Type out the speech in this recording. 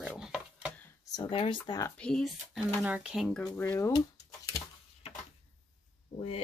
So there's that piece. And then our kangaroo, which